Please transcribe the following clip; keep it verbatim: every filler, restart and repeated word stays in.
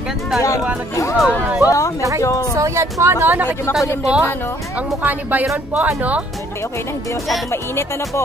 Ganda, liwanag ng No, medyo So yan po, no, nakikita niyo po na, no? Ang mukha ni Byron po, ano? Okay, okay na, hindi masyado mainit, ano po.